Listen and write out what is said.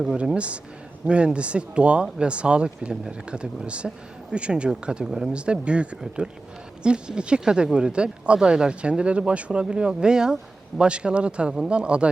Kategorimiz mühendislik, doğa ve sağlık bilimleri kategorisi. Üçüncü kategorimiz de büyük ödül. İlk iki kategoride adaylar kendileri başvurabiliyor veya başkaları tarafından aday